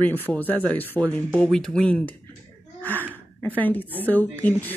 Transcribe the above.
Rain falls, that's how it's falling, but with wind. I find it so interesting.